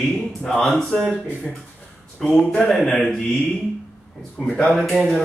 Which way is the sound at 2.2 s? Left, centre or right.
Centre.